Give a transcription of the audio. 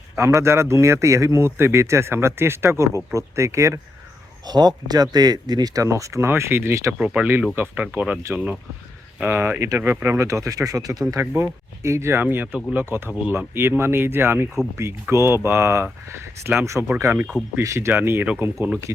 আমরা যারা দুনিয়াতে এই মুহূর্তে বেঁচে আছি, আমরা চেষ্টা করব প্রত্যেকের হক যাতে জিনিসটা নষ্ট না হয়, সেই জিনিসটা properly look after করার জন্য। এটার ব্যাপারে আমরা যথেষ্ট সচেতন থাকব। এই যে আমি এতগুলো কথা বললাম, এর মানে এই যে আমি খুব বিজ্ঞ বা ইসলাম সম্পর্কে আমি খুব বেশি জানি এরকম কোনো কিছু।